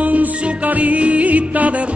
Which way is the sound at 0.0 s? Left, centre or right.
Right.